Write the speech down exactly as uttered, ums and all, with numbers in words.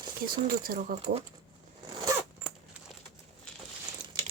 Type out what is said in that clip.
이렇게 손도 들어가고.